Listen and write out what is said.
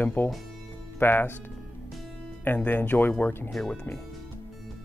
Simple, fast, and they enjoy working here with me.